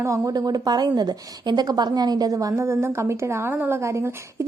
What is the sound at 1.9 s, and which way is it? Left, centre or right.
Speech, right.